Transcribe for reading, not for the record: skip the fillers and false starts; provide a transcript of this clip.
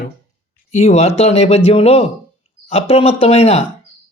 ఈ వార్తల నేపథ్యంలో అప్రమత్తమైన.